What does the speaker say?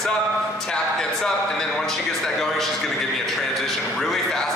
Up, tap hips up, and then once she gets that going, she's gonna give me a transition really fast.